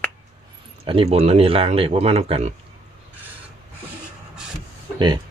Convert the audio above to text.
อันนี้บนอันนี้ล่างเลขว่ามานํกัน นี่